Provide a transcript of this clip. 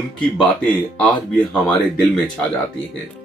उनकी बातें आज भी हमारे दिल में छा जाती हैं।